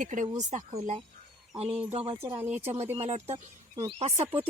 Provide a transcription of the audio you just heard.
इकडे ऊस दाखवलाय आणि गव्हाचं रान. याच्यामध्ये मला वाटतं 5-6 पोती.